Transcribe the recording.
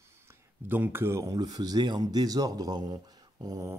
Donc on le faisait en désordre.